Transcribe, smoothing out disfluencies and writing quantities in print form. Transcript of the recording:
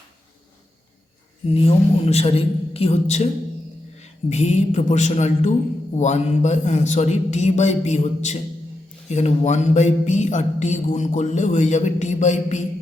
নিয়ম অনুসারে কি হচ্ছে? V proportional to one by, sorry, T by P হচ্ছে। এখানে one by P R টি গুণ করলে হয়ে যাবে টি বাই পি।